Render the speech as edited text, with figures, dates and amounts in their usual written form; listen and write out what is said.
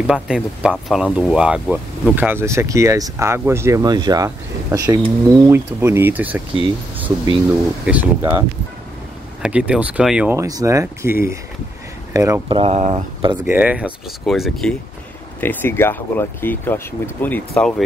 Batendo papo, falando água. No caso, esse aqui é as Águas de Iemanjá. Achei muito bonito isso aqui, subindo esse lugar. Aqui tem uns canhões, né, que eram para as guerras, para as coisas aqui. Tem esse gárgula aqui que eu acho muito bonito. Talvez.